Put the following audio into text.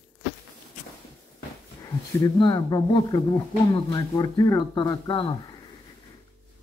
Очередная обработка двухкомнатной квартиры от тараканов.